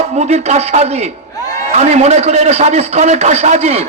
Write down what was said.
মোদির কারসাজি। আমি মনে করি এটা সব ইসকনের কারসাজি।